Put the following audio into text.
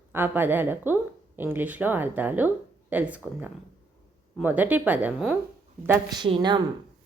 ఆ పదాలకు ఇంగ్లీష్లో అర్థాలు తెలుసుకుందాము. మొదటి పదము దక్షిణం.